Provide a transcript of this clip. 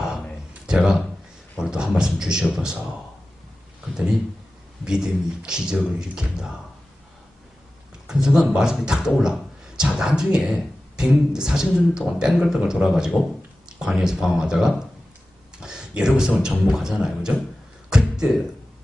제가 오늘 또 한 말씀 주시옵소서. 그랬더니 믿음이 기적을 일으킨다. 그 순간 말씀이 탁 떠올라. 자, 나중에 40년 동안 뺑글뺑글 돌아가지고 광야에서 방황하다가 여리고성을 정복하잖아요. 그죠? 그때.